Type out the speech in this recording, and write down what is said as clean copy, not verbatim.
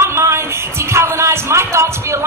Mind, decolonize my thoughts, realign.